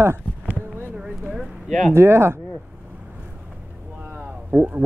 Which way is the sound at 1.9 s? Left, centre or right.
Right.